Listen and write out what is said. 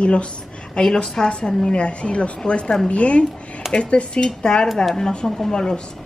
Y ahí los asan, mire, así los tuestan bien. Este sí tarda, no son como los